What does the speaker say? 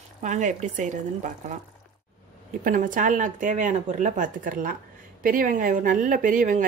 வாங்க எப்படி செய்கிறதுன்னு பார்க்கலாம். இப்போ நம்ம சால்னாக்கு தேவையான பொருளை பார்த்துக்கிறலாம். பெரிய வெங்காயம், ஒரு நல்ல பெரிய வெங்காயம்.